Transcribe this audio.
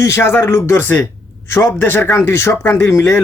20,000 লোক ধরছে, সব দেশের কান্ট্রির, সব কান্ট্রির মিলে।